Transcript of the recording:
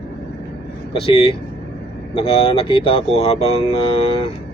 Kasi nakita ko habang